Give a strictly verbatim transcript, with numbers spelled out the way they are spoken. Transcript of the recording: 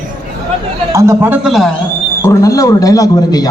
அந்த படத்துல ஒரு நல்ல ஒரு டைலாக் வருங்க ஐயா.